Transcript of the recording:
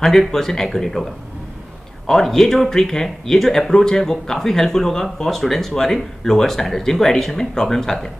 100% accurate होगा। और ये जो ट्रिक है, ये जो अप्रोच है, वो काफ़ी हेल्पफुल होगा for students who are in lower standard, जिनको एडिशन में प्रॉब्लम्स आते हैं।